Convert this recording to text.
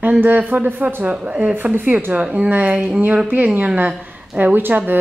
And for the future, in European Union, which are the